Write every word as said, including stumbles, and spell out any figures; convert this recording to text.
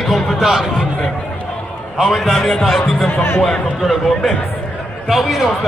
Come for talk the things them. And when time I talk the things them, some boy and some girl go vex. Cause we don't.